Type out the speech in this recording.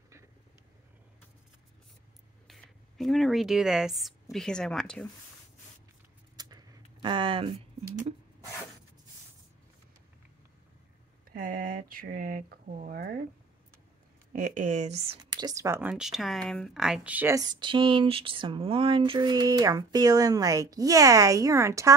I think I'm going to redo this because I want to. Petrichor. It is just about lunchtime. I just changed some laundry. I'm feeling like, yeah, you're on top.